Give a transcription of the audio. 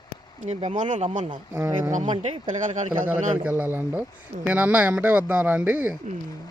నేను బ్రహ్మాండం రమ్మన్నా, రేపు రమ్మంటే పిల్లగాల కాడికి పిల్లకాయల కాడికి వెళ్ళాలండు. నేను అన్నా ఎమ్మటే వద్దాం రండి.